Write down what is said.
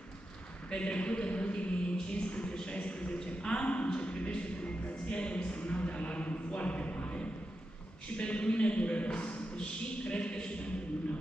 Petrecut în ultimii 15-16 ani, în ce privește democrația, e un semnal de alarmă foarte mare și pentru mine dureros și cred că și pentru dumneavoastră.